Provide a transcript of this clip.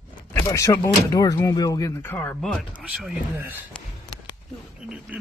If I shut both the doors, we won't be able to get in the car, but I'll show you this.